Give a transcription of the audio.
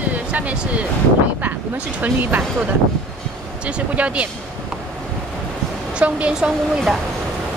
上面是铝板，我们是纯铝板做的，这是硅胶垫，双边双工位的。